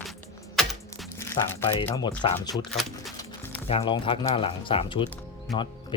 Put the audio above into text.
สั่งไปทั้งหมด 3 ชุดครับ ยางรอง truck หน้าหลัง 3 ชุดน็อตเป็น